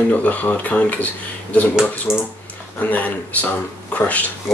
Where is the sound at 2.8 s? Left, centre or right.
Left.